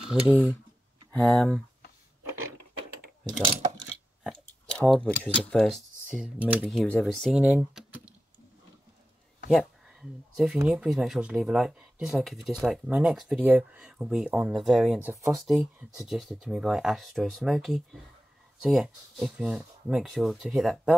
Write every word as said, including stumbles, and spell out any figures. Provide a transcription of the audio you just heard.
Woody, Ham. We've got Todd, which was the first movie he was ever seen in. Yep. So if you're new, please make sure to leave a like, dislike if you dislike. My next video will be on the variants of Frosty, suggested to me by Astro Smokey. So yeah, if you make sure to hit that bell.